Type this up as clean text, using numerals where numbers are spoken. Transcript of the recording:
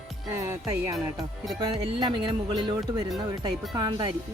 തൈയാണ് കേട്ടോ. ഇതിപ്പോൾ എല്ലാം ഇങ്ങനെ മുകളിലോട്ട് വരുന്ന ഒരു ടൈപ്പ് കാന്താരി.